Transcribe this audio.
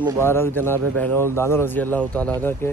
मुबारक जनाब बहलोल दाना रज़ी अल्लाह तआला के।